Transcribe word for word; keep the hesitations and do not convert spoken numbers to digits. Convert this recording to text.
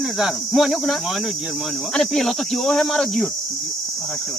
તારું. મોન્યું કે ના? માનું જીર માનું હો. અને પેલો તો ચેવો હે મારો જીવર. હાચી.